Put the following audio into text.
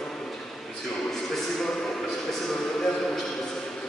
Спасибо. Спасибо, спасибо, Владимир, что вы.